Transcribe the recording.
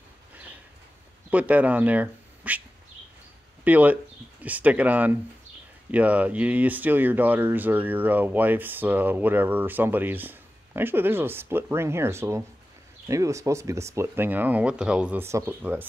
Put that on there. Peel it. Just stick it on. Yeah, you steal your daughter's or your wife's, whatever, somebody's. Actually, there's a split ring here, so maybe it was supposed to be the split thing. I don't know what the hell is this up with that.